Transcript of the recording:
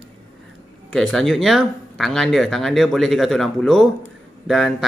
Okey, selanjutnya tangan dia. Tangan dia boleh 360 dan